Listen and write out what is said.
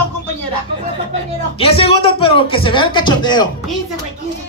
Compañera. 10 segundos, pero que se vea el cachondeo. 15, güey, 15.